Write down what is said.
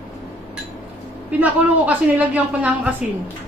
Pinakulo ko kasi nilagyan ko ng asin.